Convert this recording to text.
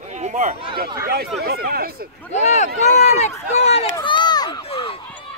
Umar, you got two guys there. Go pass. Go, go, Alex! Go, Alex!